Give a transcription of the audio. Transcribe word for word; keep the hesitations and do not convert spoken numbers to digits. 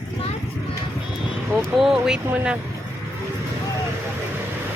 Opo, wait muna.